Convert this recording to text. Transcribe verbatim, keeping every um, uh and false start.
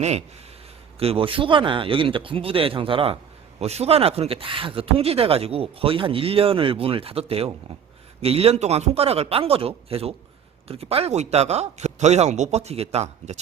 그 뭐 휴가나, 여기는 이제 군부대 장사라 뭐 휴가나 그런 게 다 그 통지돼 가지고 거의 한 일 년을 문을 닫았대요. 어. 그러니까 일 년 동안 손가락을 빤 거죠. 계속. 그렇게 빨고 있다가 더 이상은 못 버티겠다. 이제.